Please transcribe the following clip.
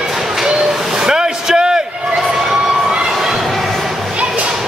Nice, Jay!